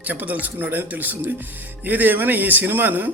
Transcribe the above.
చెప్పదలుచుకున్నాడని తెలుస్తుంది. ఏది ఏమైనా ఈ సినిమాను.